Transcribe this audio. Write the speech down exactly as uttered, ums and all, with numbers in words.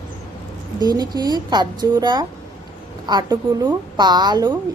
దీనికి ఖర్జూర, అటుకులు, పాలు.